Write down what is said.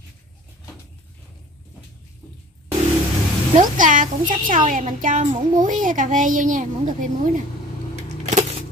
Nước cũng sắp sôi rồi, mình cho muỗng muối cà phê vô nha, muỗng cà phê muối nè.